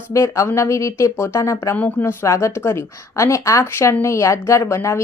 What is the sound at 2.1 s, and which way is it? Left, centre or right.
A woman's voice, left.